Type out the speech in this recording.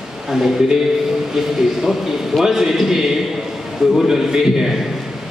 And I believe if it wasn't him, we wouldn't be here.